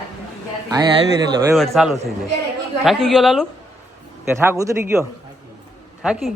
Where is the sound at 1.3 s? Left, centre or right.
Centre.